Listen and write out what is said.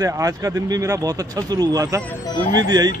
आज का दिन भी मेरा बहुत अच्छा शुरू हुआ था, उम्मीद यही।